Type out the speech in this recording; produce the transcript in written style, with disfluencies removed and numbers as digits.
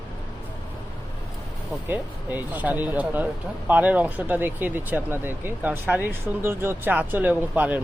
ওকে, এই শাড়ির আপনার পাড়ের অংশটা দেখিয়ে দিচ্ছি আপনাদেরকে, কারণ শাড়ির সৌন্দর্য হচ্ছে আঁচল এবং পাড়ের।